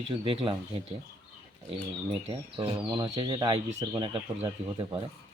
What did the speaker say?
কিছু দেখলাম ঘেঁটে এই নেটে, তো মনে হচ্ছে যে এটা আইবিসের কোনো একটা প্রজাতি হতে পারে।